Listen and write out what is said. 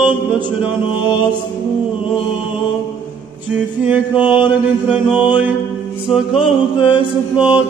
Plăcerea noastră, ci fiecare dintre noi să caute să placă.